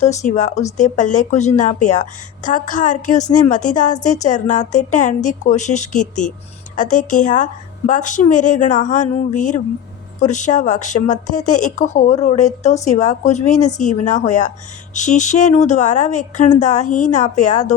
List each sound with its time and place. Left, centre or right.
0.0 s a woman's voice: left